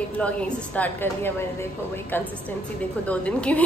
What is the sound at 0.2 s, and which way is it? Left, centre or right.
A woman's voice, centre.